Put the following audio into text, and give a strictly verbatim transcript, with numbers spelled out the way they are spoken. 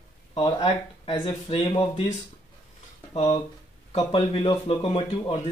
or act as a frame of this uh, couple wheel of locomotive or this.